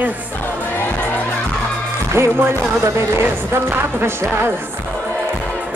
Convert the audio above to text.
E molhando a beleza da mata fechada.